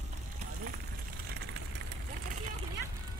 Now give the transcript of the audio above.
아니. 이렇게 쉬어 그냥?